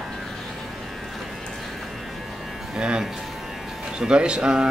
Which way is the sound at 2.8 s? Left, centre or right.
Centre.